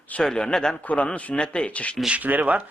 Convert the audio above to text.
Söylüyor. Neden? Kur'an'ın sünnette çeşitli ilişkileri var.